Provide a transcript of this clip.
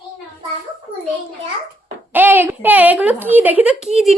বাবু খুলে দাও। এগুলো কি দেখি তো, কি জিনিস?